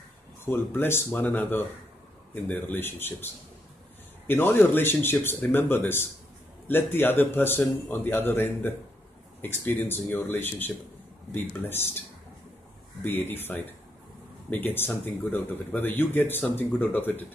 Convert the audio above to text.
who will bless one another in their relationships. In all your relationships, remember this. Let the other person on the other end experiencing your relationship be blessed, be edified, may get something good out of it. Whether you get something good out of it.